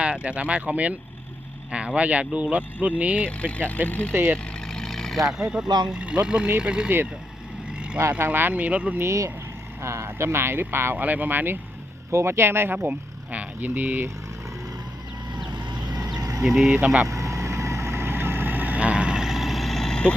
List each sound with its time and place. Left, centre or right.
0.0 s speech: centre
3.2 s speech: centre
4.1 s speech: right
4.6 s vehicle: centre
5.2 s speech: centre
5.6 s speech: right
5.9 s speech: centre
8.2 s speech: right
9.0 s speech: right
12.1 s speech: right
15.4 s vehicle: right
16.4 s speech: centre
16.6 s speech: centre
17.1 s vehicle: right; by 20.1 s centre